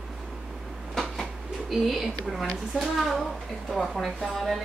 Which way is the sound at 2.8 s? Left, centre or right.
Centre.